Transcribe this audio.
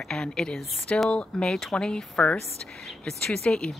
And it is still May 21st. It is Tuesday evening.